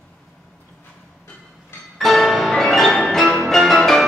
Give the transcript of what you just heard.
(no speech)